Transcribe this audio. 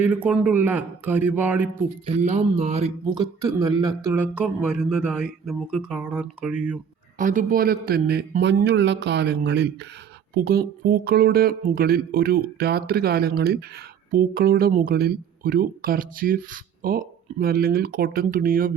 വെയിൽ കൊണ്ടുള്ള കരിവാളിപ്പും എല്ലാം മാറി മുഖത്ത് നല്ല തിളക്കം വരുന്നതായി നമുക്ക് കാണാൻ കഴിയും. അതുപോലെ തന്നെ മഞ്ഞുള്ള കാലങ്ങളിൽ പൂക്കളുടെ മുകളിൽ ഒരു രാത്രി കാലങ്ങളിൽ പൂക്കളുടെ മുകളിൽ ഒരു കർച്ചീഫോ അല്ലെങ്കിൽ കോട്ടൺ തുണിയോ.